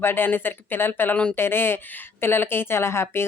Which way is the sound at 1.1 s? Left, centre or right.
Centre.